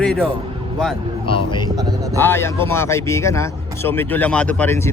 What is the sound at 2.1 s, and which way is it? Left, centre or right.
Speech, centre.